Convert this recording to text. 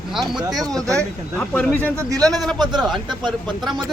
हा, मग तेच बोलतोय. हा, परमिशनचं दिलं ना त्यांना पत्र आणि त्या पत्रामध्ये.